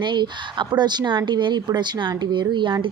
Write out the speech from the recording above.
అప్పుడు వచ్చిన ఆంటీ వేరు, ఇప్పుడు వచ్చిన ఆంటీ వేరు. ఈ ఆంటీ.